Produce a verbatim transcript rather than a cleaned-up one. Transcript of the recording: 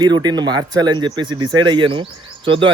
Routine మార్చాలని చెప్పేసి decide అయ్యాను. చూద్దాం.